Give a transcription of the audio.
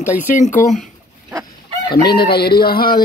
35, también de Gallería Jade.